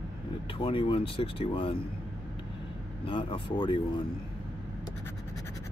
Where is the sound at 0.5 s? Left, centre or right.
Left.